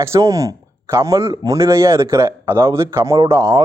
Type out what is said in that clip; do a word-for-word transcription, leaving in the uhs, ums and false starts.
Maximum Kamal முன்னிலையாக இருக்கிற, அதாவது கமலோட.